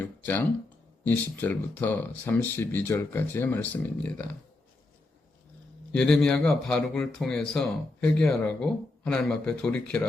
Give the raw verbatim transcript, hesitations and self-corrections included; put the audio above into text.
육 장 이십 절부터 삼십이 절까지의 말씀입니다. 예레미야가 바룩을 통해서 회개하라고, 하나님 앞에 돌이키라고.